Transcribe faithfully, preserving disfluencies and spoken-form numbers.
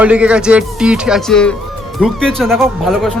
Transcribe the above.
Cake আছে, টিট আছে। ঢুকতে ইচ্ছে না, দেখো ভালো করে।